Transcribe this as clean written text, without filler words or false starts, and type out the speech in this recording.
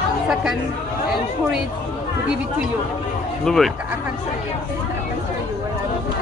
Second and pour it to give it to you. Lovely. I can show you. I can show you when I.